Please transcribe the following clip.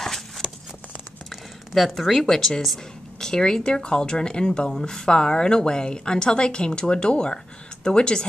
The three witches carried their cauldron and bone far and away until they came to a door. The witches